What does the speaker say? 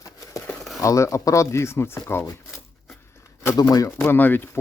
Але апарат дійсно цікавий. Я думаю, ви навіть по